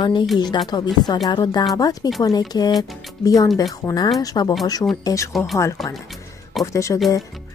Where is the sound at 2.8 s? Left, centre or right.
Left.